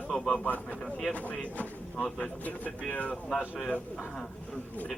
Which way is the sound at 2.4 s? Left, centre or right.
Left.